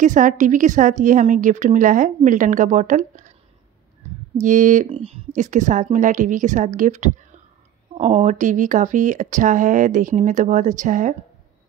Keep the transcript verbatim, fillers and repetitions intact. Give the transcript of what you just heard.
साथ, टीवी के साथ ये हमें गिफ्ट मिला है मिल्टन का बॉटल, ये इसके साथ मिला है टीवी के साथ गिफ्ट। और टीवी काफ़ी अच्छा है, देखने में तो बहुत अच्छा है।